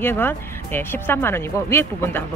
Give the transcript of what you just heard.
가격은 13만원이고 위에 부분도 한번.